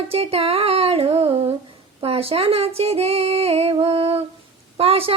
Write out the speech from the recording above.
टाळ पाषाणाचे देव. पाषाण.